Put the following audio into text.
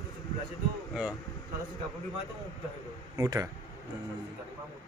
17 itu 135 itu mudah itu. Mudah. 135 mudah.